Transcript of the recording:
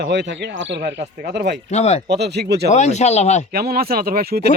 হয়ে থাকে আতর ভাইয়ের কাছ থেকে। আতর ভাই, হ্যাঁ ভাই, কথা ঠিক বলছি? আতর ভাই। ইনশাআল্লাহ ভাই। কেমন আছেন আতর ভাই? শুরুতে।